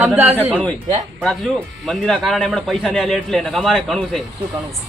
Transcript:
અમદાવાદ ઘણું. હે? પણ આ તો શું મંદિરના કારણે એમણે પૈસા નહીં આલે એટલે, નકર અમારે ઘણું છે. શું ઘણું?